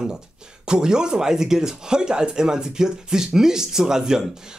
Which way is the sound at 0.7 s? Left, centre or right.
Centre.